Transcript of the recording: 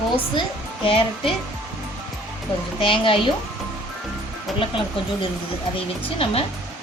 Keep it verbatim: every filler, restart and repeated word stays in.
கோஸு, carrot, கொஞ்சம் தேங்காயும் உருளைக்கிழங்கு கொஞ்சோண்டு இருந்தது. அதை வச்சு நம்ம.